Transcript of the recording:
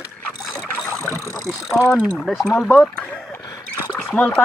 Is on the small boat. Small.